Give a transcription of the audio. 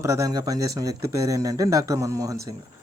ప్రధానిగా పనిచేసిన వ్యక్తి పేరు ఏంటంటే డాక్టర్ మన్మోహన్ సింగ్.